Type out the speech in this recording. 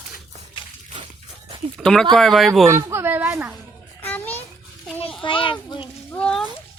তোমরা কয় ভাই বোন? আমি বোন।